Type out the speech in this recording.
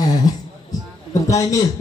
កន្ត្រៃមាស។